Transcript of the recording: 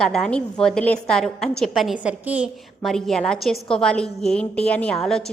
కదా అని వదిలేస్తారు అని చెప్పనేసరికి మరి ఎలా చేసుకోవాలి ఏంటి అని.